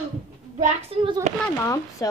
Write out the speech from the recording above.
Braxton was with my mom, so.